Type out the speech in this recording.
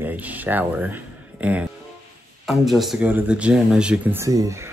A shower, and I'm just to go to the gym, as you can see.